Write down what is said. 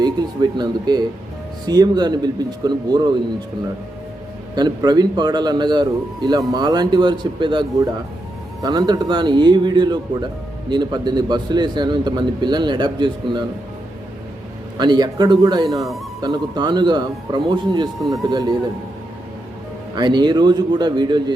Vehicles పెట్టినందుకే CM గారిని పిలిపించుకొని బోర వదిలించుకున్నాడు. కానీ ప్రవీణ్ పగడాల అన్నగారు ఇలా మాలాంటి వారు చెప్పేదాకా కూడా తనంతట తాను ఏ వీడియోలో కూడా నేను 18 బస్సులు వేసాను, ఇంతమంది పిల్లల్ని అడాప్ట్ చేసుకున్నాను అని ఎక్కడ కూడా ఆయన తనకు తానుగా ప్రమోషన్ చేసుకున్నట్టుగా లేదండి. ఆయన ఏ రోజు కూడా వీడియోలు.